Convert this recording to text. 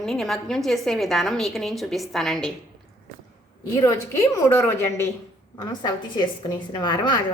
నిమగ్నం చేసే విధానం మీకు నేను చూపిస్తానండి. ఈ రోజుకి మూడో రోజు అండి మనం సవితి చేసుకుని శనివారం ఆదివారం.